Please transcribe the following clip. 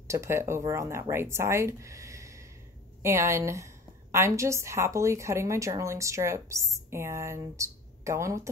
to put over on that right side. And I'm just happily cutting my journaling strips and going with the